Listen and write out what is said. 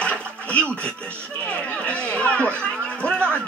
You did this. What? What did I